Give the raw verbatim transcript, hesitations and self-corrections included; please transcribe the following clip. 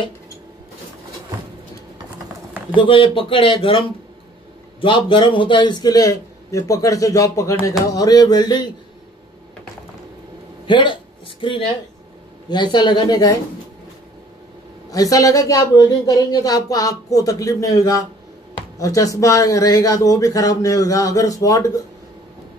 देखो ये पकड़ है, गरम जॉब गरम होता है, इसके लिए ये पकड़ से जॉब पकड़ने का। और ये welding head screen है, ये ऐसा लगाने का है। ऐसा लगा कि आप वेल्डिंग करेंगे तो आपको आँख को तकलीफ नहीं होगा और चश्मा रहेगा तो वो भी खराब नहीं होगा। अगर स्पॉट।